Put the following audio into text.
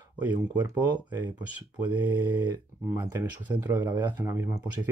Oye, un cuerpo pues puede mantener su centro de gravedad en la misma posición.